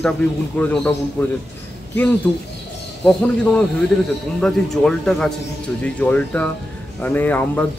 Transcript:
এটা আপনি ভুল করেছেন, ওটা ভুল করেছেন। কিন্তু কখনো কি তোমরা ভেবে দেখেছো, তোমরা যে জলটা গাছে দিচ্ছ, যেই জলটা মানে আমরা